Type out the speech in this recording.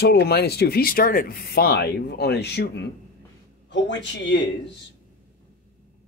Total of -2. If he's starting at 5 on his shooting, which he is.